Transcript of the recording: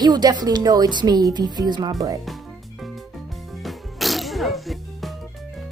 He will definitely know it's me if he feels my butt.